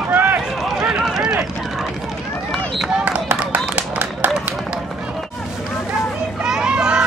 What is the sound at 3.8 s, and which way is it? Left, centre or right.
Run, right.